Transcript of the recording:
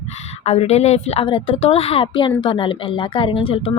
അവരുടെ ലൈഫിൽ അവർ എത്രത്തോളം ഹാപ്പിയാണെന്ന് പറഞ്ഞാലും എല്ലാ കാര്യങ്ങളും ചിലപ്പം.